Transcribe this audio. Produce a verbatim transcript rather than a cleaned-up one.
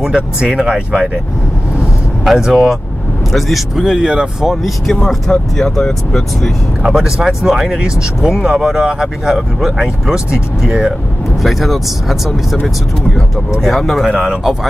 hundertzehn Reichweite. Also, Also die Sprünge, die er davor nicht gemacht hat, die hat er jetzt plötzlich. Aber das war jetzt nur ein Riesensprung, aber da habe ich halt eigentlich bloß die, die Vielleicht hat es auch nichts damit zu tun gehabt, aber wir haben da Ja, keine Ahnung. auf